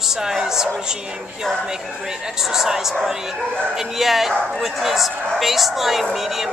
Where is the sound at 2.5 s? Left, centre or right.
Centre.